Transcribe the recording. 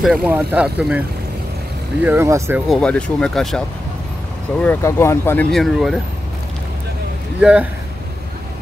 Say want to talk to me. You hear him say over the shoemaker shop. So work I go on the main road. Yeah.